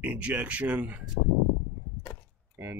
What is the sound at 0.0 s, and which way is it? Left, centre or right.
Speech, right.